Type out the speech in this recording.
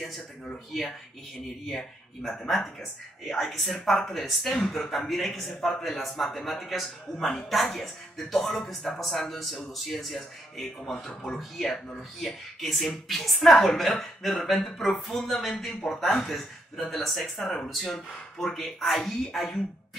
Ciencia, tecnología, ingeniería y matemáticas. Hay que ser parte del STEM, pero también hay que ser parte de las matemáticas humanitarias, de todo lo que está pasando en pseudociencias como antropología, etnología, que se empiezan a volver de repente profundamente importantes durante la sexta revolución, porque ahí hay un